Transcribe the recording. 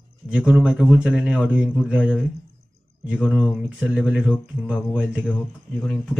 যে কোনো মাইক্রোফোন চ্যানেলে অডিও ইনপুট দেওয়া যাবে, যে কোনো মিক্সার লেভেলের হোক কিংবা মোবাইল থেকে হোক, যে কোনো ইনপুট।